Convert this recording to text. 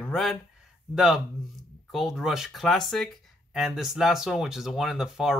Red, the Gold Rush Classic, and this last one, which is the one in the far